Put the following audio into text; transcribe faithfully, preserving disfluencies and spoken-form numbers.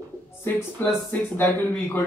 Six plus six that will be equal.